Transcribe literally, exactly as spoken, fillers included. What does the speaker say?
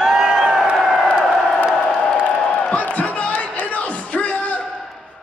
But tonight in Austria,